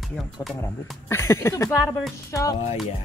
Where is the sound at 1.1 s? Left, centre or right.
Left.